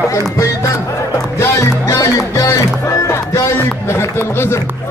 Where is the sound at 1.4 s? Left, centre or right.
Left.